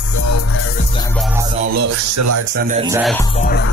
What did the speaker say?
Go everything, but I don't look shit like Trinidad James.